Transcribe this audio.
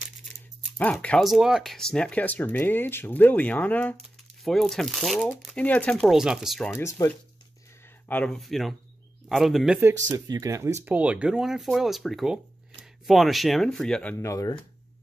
Wow, Kozilek, Snapcaster Mage, Liliana, Foil Temporal. And yeah, Temporal's not the strongest, but out of, you know, out of the mythics, if you can at least pull a good one in foil, it's pretty cool. Fauna Shaman for yet another.